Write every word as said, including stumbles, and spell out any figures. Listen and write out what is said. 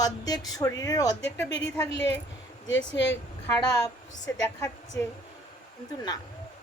অর্ধেক শরীরের অর্ধেকটা বেরিয়ে থাকলে যে সে খারাপ, সে দেখাচ্ছে, কিন্তু না।